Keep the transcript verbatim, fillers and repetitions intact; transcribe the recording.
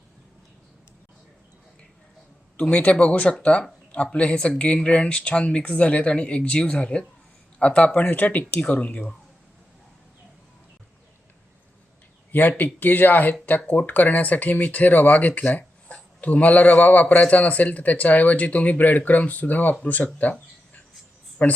तुम्ही इथे बघू शकता, आपले हे सगळे इन्ग्रेडियंट्स छान मिक्स झालेत आणि एकजीव झालेत. आता आपण ह्याच्या टिक्की करून घेऊ. ह्या टिक्की ज्या आहेत त्या कोट करण्यासाठी मी इथे रवा घेतला आहे. तुम्हाला रवा वापरायचा नसेल तर त्याच्याऐवजी तुम्ही ब्रेड क्रम्ससुद्धा वापरू शकता. पण.